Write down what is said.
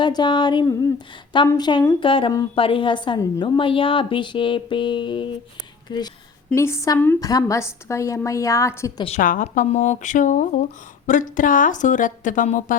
జారిం తం శంకరం పరిహసన్ను మయాభిషేపే. నిస్సంభ్రమస్త్వయమయాచిత శాపమోక్షో వృత్రాసురత్వముప.